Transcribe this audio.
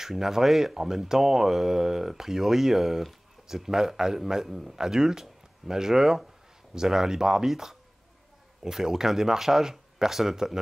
Je suis navré, en même temps, a priori, vous êtes adulte, majeur, vous avez un libre arbitre, on fait aucun démarchage, personne